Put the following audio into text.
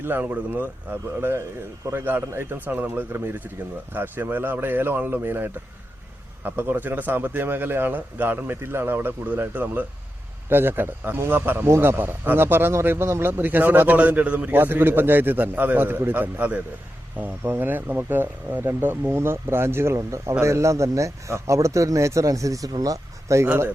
ാണ് കൊടുക്കുന്നത്. അവിടെ കുറെ ഗാർഡൻ ഐറ്റംസ് ആണ് നമ്മൾ ക്രമീകരിച്ചിരിക്കുന്നത്. കാർഷിക മേഖല അവിടെ ഏലമാണല്ലോ മെയിനായിട്ട്. അപ്പൊ കുറച്ചും കൂടെ സാമ്പത്തിക മേഖലയാണ്, ഗാർഡൻ മെറ്റീരിയലാണ് അവിടെ കൂടുതലായിട്ട് നമ്മൾ. രാജാക്കാട്. മൂങ്ങാപ്പാറ. മൂങ്ങാപ്പാറ. മൂങ്ങാപ്പാറ എന്ന് പറയുമ്പോൾ നമ്മൾ നമ്മുടെ കോളേജിന്റെ അടുത്ത് മുരിക്കാശ്ശേരി. വാത്തിക്കുടി പഞ്ചായത്തിൽ തന്നെ. വാത്തിക്കുടി തന്നെ. അതെ അതെ. അപ്പോൾ അങ്ങനെ നമുക്ക് 2-3 ബ്രാഞ്ചുകളുണ്ട്. അവിടെയെല്ലാം തന്നെ അവിടുത്തെ ഒരു നേച്ചർ അനുസരിച്ചിട്ടുള്ള തൈകൾ.